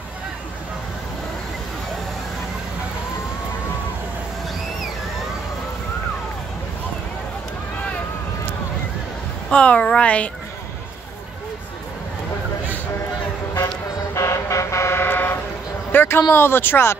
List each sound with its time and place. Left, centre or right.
9.5 s a woman's voice: centre
14.1 s vehicle: left
15.9 s a sound: left
16.3 s speech: left